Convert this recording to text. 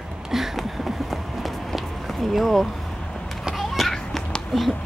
Ayo.